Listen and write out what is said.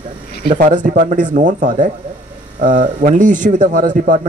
The forest department is known for that. Only issue with the forest department.